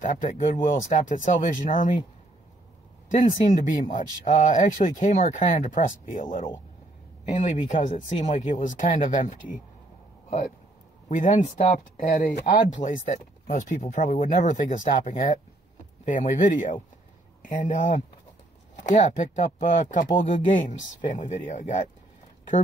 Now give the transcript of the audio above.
Stopped at Goodwill, stopped at Salvation Army. Didn't seem to be much. Actually, Kmart kind of depressed me a little. Mainly because it seemed like it was kind of empty. But we then stopped at a odd place that most people probably would never think of stopping at, Family Video. And, yeah, picked up a couple of good games, Family Video. I got Kirby.